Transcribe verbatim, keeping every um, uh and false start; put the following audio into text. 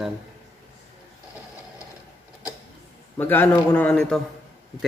Mag-aano ako ng ano ito.